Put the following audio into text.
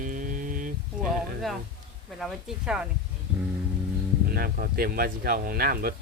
ม หัวออกคือเก่า เวลามาจิกเช้านี่ น้ำเขาเต็มว่าสิเข้าห้องน้ำรถ